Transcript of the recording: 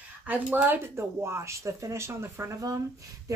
I loved the wash, the finish on the front of them.